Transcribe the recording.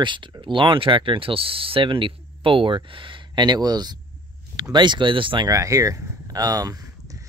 Lawn tractor until 74, and it was basically this thing right here.